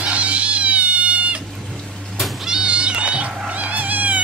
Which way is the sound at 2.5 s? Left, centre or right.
Right.